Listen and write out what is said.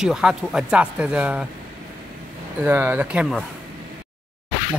You how to adjust the camera.